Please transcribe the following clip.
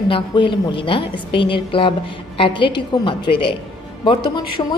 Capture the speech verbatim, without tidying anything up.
Nahuel Molina স্পেনের club Atletico মাদ্রিদে। বর্তমান সময়।